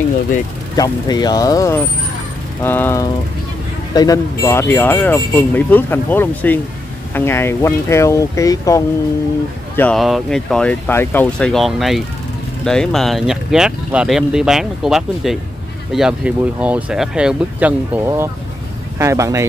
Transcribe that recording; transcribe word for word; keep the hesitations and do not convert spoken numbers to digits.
Người Việt, chồng thì ở uh, Tây Ninh, vợ thì ở phường Mỹ Phước, thành phố Long Xuyên. Hàng ngày quanh theo cái con chợ ngay tại, tại cầu Sài Gòn này để mà nhặt rác và đem đi bán cô bác quý anh chị. Bây giờ thì Bùi Hồ sẽ theo bước chân của hai bạn này.